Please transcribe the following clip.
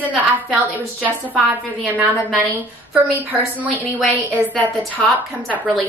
That I felt it was justified for the amount of money, for me personally anyway, is that the top comes up really